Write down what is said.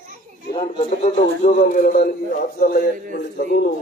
ఇలాంటి పెద్ద పెద్ద ఉద్యోగాలు వెళ్ళడానికి ఆస్కారాలు అయ్యేటువంటి చదువులు.